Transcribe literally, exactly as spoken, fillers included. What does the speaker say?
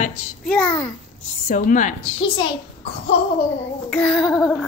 Much. Yeah. So much. He say, go. Go.